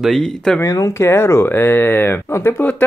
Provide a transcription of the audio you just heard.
Daí também não quero, não tem até.